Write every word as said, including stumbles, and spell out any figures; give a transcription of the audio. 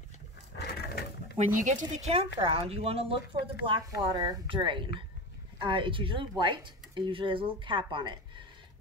When you get to the campground, you want to look for the black water drain. Uh, it's usually white. It usually has a little cap on it.